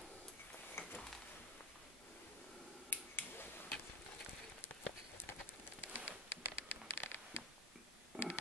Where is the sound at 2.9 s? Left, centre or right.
Left.